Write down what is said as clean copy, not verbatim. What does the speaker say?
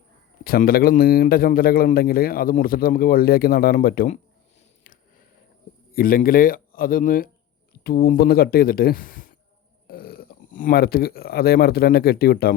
ചന്തലകൾ, നീണ്ട ചന്തലകളുണ്ടെങ്കിൽ അത് മുറിച്ചിട്ട് നമുക്ക് വള്ളിയാക്കി നടാനും പറ്റും. ഇല്ലെങ്കിൽ അതൊന്ന് തൂമ്പൊന്ന് കട്ട് ചെയ്തിട്ട് അതേ മരത്തിൽ തന്നെ കെട്ടി വിട്ടാൽ.